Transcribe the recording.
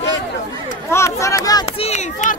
Forza ragazzi, forza!